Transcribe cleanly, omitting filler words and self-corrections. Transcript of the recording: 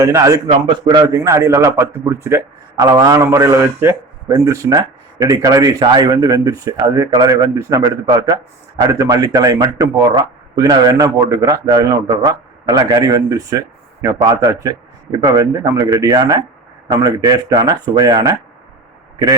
அதுக்கு ரொம்ப ஸ்பீடாக வச்சிங்கன்னா அடியிலெல்லாம் பத்து பிடிச்சிட்டு அளவான முறையில் வச்சு வெந்துருச்சுன்னா ரெடி. கலரி சாய் வந்து வெந்துருச்சு. அது கலரி வந்துருச்சு. நம்ம எடுத்து பார்த்தா அடுத்து மல்லித்தழை மட்டும் போடுறோம். புதினா வெண்ணெய் போட்டுக்கிறோம். அதெல்லாம் விட்டுறோம். நல்லா கறி வெந்துருச்சு. பார்த்தாச்சு. இப்போ வந்து நம்மளுக்கு ரெடியான, நம்மளுக்கு டேஸ்டான சுவையான.